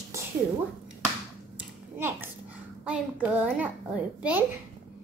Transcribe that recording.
Two. Next, I'm gonna open.